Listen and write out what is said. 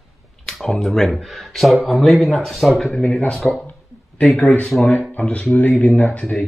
On the rim. So I'm leaving that to soak at the minute. That's got degreaser on it. I'm just leaving that to